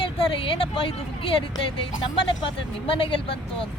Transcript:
ಹೇಳ್ತಾರೆ, ಏನಪ್ಪ ಇದು ಹುಗ್ಗಿ ಹರಿತಾ ಇದೆ, ಇದು ನಮ್ಮನೆ ಪಾತ್ರೆ ನಿಮ್ಮನೆಗೆ ಬಂತು ಅಂತ.